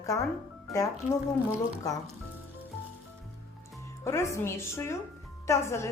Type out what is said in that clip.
Стакан теплого молока. Розмішую та залишаю.